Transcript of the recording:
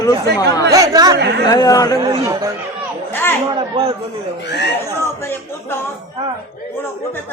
இவ்வளவு பெரிய கூட்டம், இவ்வளவு கூட்டத்தை.